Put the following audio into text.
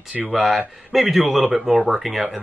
To maybe do a little bit more working out in